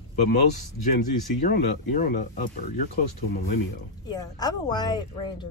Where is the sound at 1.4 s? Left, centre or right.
Left.